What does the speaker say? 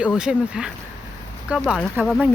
โอใช่ไหมคะ ก็บอกแล้วค่ะว่าไม่